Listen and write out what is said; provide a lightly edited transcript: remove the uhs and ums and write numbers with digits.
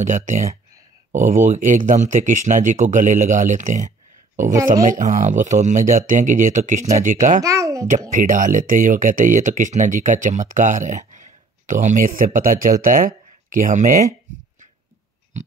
जाते हैं और वो एकदम से कृष्णा जी को गले लगा लेते हैं और वो समझ जाते हैं कि ये तो कृष्णा जी का जफ्फी डाल लेते हैं। वो कहते हैं ये तो कृष्णा जी का चमत्कार है। तो हमें इससे पता चलता है कि हमें।